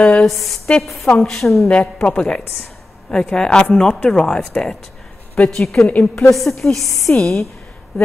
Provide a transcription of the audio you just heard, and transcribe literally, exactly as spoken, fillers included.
Step function that propagates. Okay, I've not derived that, but you can implicitly see.